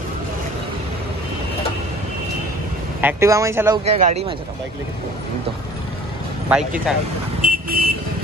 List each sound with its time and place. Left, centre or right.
3.0 s speech: centre
3.8 s speech: right
6.5 s speech: centre
7.4 s vehicle: right